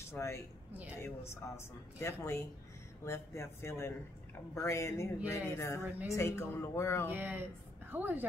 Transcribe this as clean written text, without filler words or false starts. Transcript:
Like, it was awesome. Definitely left there feeling brand new, ready to take on the world. Yes. Who is